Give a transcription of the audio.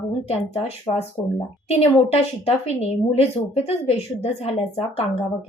त्यांचा श्वास कोंडला. तिने मोठ्या शिताफीने मुले झोपेतच बेशुद्ध झाल्याचा कांगावा केला.